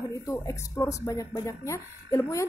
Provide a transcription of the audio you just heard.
Itu explore sebanyak-banyaknya ilmu yang